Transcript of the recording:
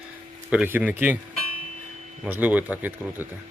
Перехідники можливо і так відкрутити.